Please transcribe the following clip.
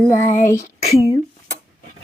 Like.